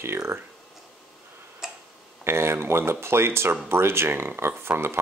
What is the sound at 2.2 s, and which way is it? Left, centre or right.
Speech, right.